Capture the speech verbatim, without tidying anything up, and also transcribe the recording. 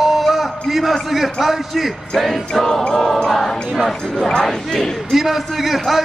は今すぐ廃止。戦争法は今すぐ廃止。今すぐ廃。